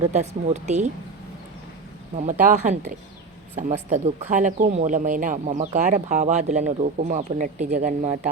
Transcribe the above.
అమృతస్మూర్తి మమతాహంత్రి, సమస్త దుఃఖాలకు మూలమైన మమకార భావాదులను రూపుమాపునట్టి జగన్మాత.